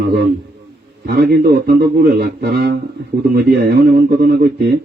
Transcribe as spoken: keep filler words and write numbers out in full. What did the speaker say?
Majon. তারা কিন্তু অত্যন্ত ভুলে লাগ, তারা হুতুমে দিয়া এমন এমন ঘটনা করতে।